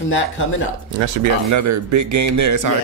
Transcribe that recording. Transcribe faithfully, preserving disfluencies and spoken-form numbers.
From that coming up. And that should be uh, another big game there. It's our